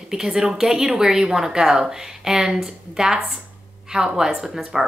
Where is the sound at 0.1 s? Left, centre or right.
Centre.